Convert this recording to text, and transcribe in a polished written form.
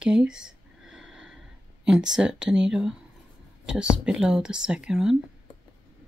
Case. Insert the needle just below the second one.